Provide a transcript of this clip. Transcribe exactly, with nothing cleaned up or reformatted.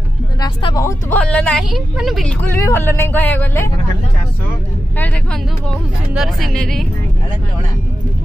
ରାସ୍ତା ବହୁତ ଭଲ ନାହିଁ, ମାନେ ବିଲକୁଲ ବି ଭଲ ନାହିଁ କହିବାକୁ ଗଲେ। ଦେଖନ୍ତୁ, ବହୁତ ସୁନ୍ଦର ସିନେରୀ।